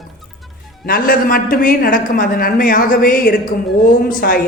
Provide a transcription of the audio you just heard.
நல்லது மட்டுமே நடக்கும், அது நன்மையாகவே இருக்கும். ஓம் சாய்.